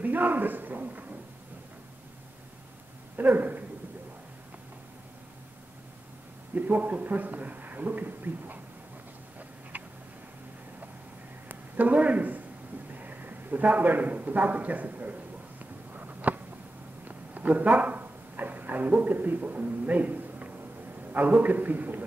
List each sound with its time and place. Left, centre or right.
0.0 s a man's voice: right
3.2 s speech: right
6.5 s a man's voice: right
11.4 s a sound: right
12.9 s a man's voice: right
15.6 s a sound: right
17.3 s a man's voice: right